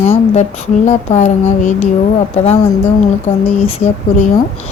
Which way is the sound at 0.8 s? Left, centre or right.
Left.